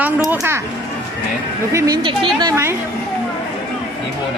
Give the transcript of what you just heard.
ลองดูค่ะ ไหน ดูพี่มิ้นจะคีบได้ไหม นี่พู